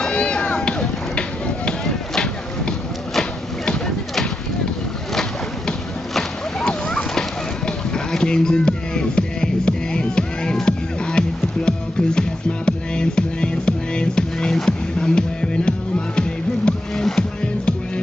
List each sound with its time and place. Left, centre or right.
0.1 s run: left
1.7 s a sound: centre
5.7 s splash: centre
7.2 s run: centre
14.5 s music: centre